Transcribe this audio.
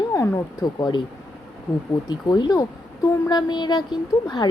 অনর্থ করে। ভূপতি কহিল, তোমরা মেয়েরা কিন্তু ভারী।